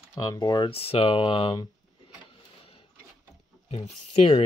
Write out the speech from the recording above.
On board, so in theory,